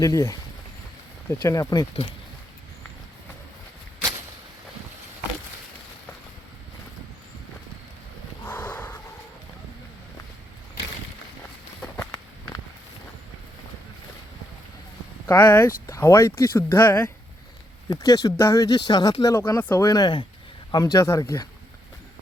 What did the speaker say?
आहे, त्याच्याने आपण येतो. काय आहे, हवा इतकी शुद्ध आहे, इतक्या शुद्ध हवेची शहरातल्या लोकांना सवय नाही आहे आमच्यासारख्या.